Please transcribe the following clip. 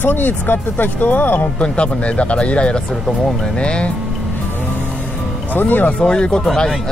ソニー使ってた人は本当に多分ね、だからイライラすると思うんだよね。ソニーはそういうことない。